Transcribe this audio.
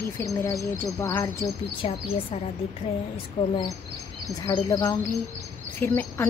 फिर मेरा ये जो बाहर जो पीछे आप ये सारा दिख रहे हैं, इसको मैं झाड़ू लगाऊंगी। फिर मैं।